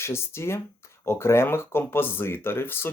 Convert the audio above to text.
Окремих композиторів.